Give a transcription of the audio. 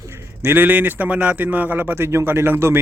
Nililinis naman natin, mga kalapatid, yung kanilang dumi.